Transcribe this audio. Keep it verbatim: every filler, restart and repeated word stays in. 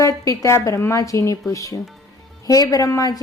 પિતા બ્રહ્માજીને પૂછ્યું, હે બ્રહ્માજી.